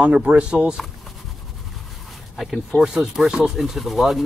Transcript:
Longer bristles. I can force those bristles into the lug.